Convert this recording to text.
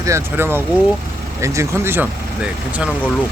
최대한 저렴하고 엔진 컨디션 네, 괜찮은 걸로.